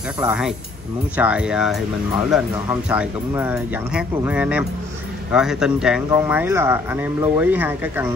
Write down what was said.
Rất là hay. Muốn xài thì mình mở lên, còn không xài cũng vẫn hát luôn ha anh em. Rồi thì tình trạng con máy là anh em lưu ý hai cái cần.